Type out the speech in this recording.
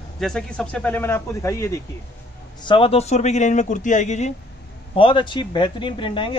जैसे कि सबसे पहले मैंने आपको दिखाई, ये देखिए 225 रुपए की रेंज में कुर्ती आएगी जी। बहुत अच्छी बेहतरीन प्रिंट आएंगे।